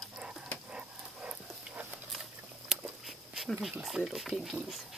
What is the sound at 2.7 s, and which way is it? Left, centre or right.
Walk, centre.